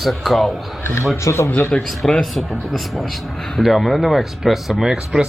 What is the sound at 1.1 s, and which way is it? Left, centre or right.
Speech, left.